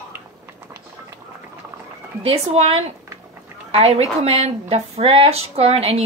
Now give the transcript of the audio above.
This one, I recommend the fresh corn, and you